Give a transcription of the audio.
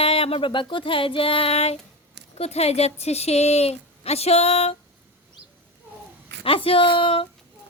আমার বাবা কোথায় যায়? কোথায় যাচ্ছে সে? আসো আসো।